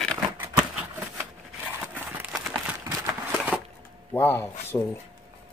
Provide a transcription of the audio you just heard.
Wow, so